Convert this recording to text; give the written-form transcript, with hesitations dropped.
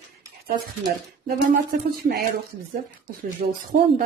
حتى تخمر. دابا ما تاخذش معايا الوقت بزاف حقاش الجو سخون.